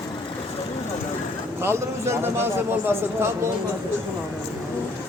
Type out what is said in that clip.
Kaldırım üzerinde malzeme olmasın, tablo olmasın.